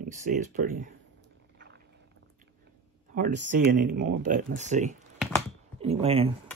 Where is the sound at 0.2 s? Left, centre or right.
Right.